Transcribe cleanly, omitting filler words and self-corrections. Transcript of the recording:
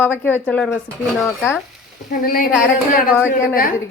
കോവയ്ക്ക വെച്ചുള്ള റെസിപ്പി നോക്കാം. ഒരു 1/2 കിലോ കോവയ്ക്കാണ് എടുത്തിരിക്കുന്നത്.